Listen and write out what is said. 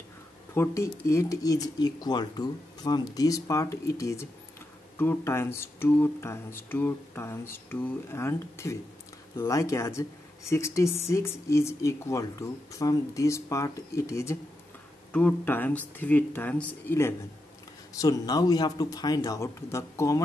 48 is equal to, from this part it is 2 times 2 times 2 times 2 and 3. Like as 66 is equal to, from this part it is 2 times 3 times 11. So now we have to find out the common.